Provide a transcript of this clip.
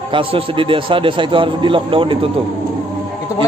Kasus di desa, desa itu harus di lockdown, ditutup. Itu boleh.